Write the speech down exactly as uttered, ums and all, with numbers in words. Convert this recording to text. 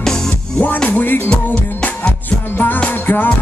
One weak moment, I try my guard.